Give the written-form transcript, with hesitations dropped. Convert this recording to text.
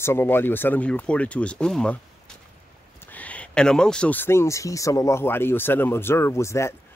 Sallallahu Alaihi Wasallam, he reported to his ummah, and amongst those things he sallallahu alaihi wasallam observed was that